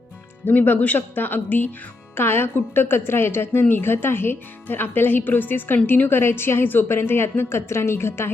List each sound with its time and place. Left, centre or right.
0.4 s a woman's voice: left